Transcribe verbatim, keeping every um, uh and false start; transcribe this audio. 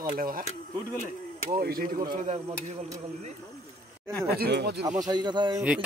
କୋଉଠି ଗଲେ? ସେଇଠି କରୁଥିଲେ, ମଝିରେ ଗଲେ ଗଲେନି। ଆମ ସାହି କଥା।